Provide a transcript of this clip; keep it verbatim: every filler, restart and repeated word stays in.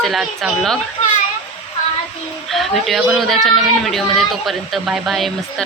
चला, आजचा व्लॉग. भेटूया आपण उद्याच्या नवीन व्हिडिओमध्ये. तोपर्यंत बाय बाय. मस्त.